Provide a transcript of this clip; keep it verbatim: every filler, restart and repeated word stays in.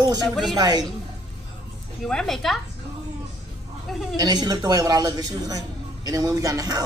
She was just like, you wear makeup? And then she looked away when I looked, and she was like, and then when we got in the house.